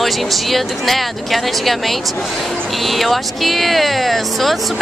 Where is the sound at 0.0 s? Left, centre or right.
Centre.